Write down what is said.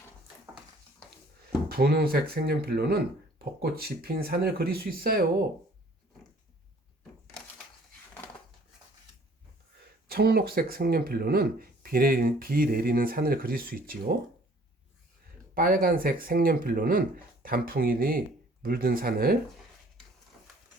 분홍색 색연필로는 벚꽃이 핀 산을 그릴 수 있어요. 청록색 색연필로는 비 내리는 산을 그릴 수 있지요. 빨간색 색연필로는 단풍이 물든 산을,